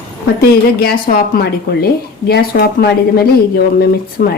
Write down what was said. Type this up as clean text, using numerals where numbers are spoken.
ಮತ್ತು ಈಗ gas off ಮಾಡಿಕೊಳ್ಳಿ. ಗ್ಯಾಸ್ ಆಫ್ ಮಾಡಿದ ಮೇಲೆ ಹೀಗೆ ಒಮ್ಮೆ ಮಿಕ್ಸ್ ಮಾಡಿ.